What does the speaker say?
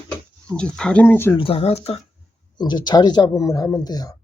이제 다리미질로다가 딱 이제 자리 잡으면 하면 돼요.